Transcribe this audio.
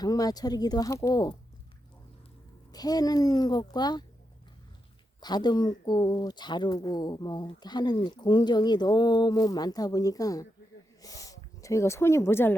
장마철이기도 하고 캐는 것과 다듬고 자르고 뭐 하는 공정이 너무 많다 보니까 저희가 손이 모자라.